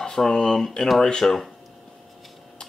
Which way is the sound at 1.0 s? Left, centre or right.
Left.